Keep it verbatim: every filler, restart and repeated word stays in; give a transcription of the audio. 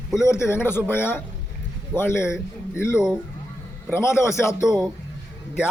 పులివర్తి వెంకట సుబ్బయ్య వాళ్ళ ఇల్లు ప్రమాదవశాత్తు.